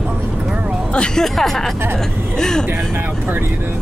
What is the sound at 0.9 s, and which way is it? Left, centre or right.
Speech, centre.